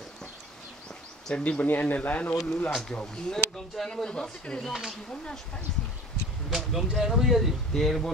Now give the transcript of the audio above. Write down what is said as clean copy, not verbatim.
चड्डी बनियान ने लाया ना, वो लू लाग गया। नहीं, गमछा है ना मेरे पास। गमछा है ना भैया जी। तेल।